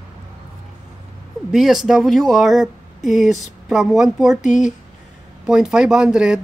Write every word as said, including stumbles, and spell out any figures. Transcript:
V S W R is from one forty point five hundred.